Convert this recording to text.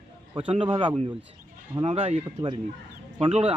প্রচণ্ডভাবে আগুন জ্বলছে, এখন আমরা ইয়ে করতে পারিনি, কন্ট্রোল।